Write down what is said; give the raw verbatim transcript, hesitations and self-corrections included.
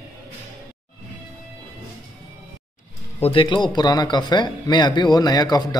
वो देख लो, वो पुराना कफ है, मैं अभी वो नया कफ।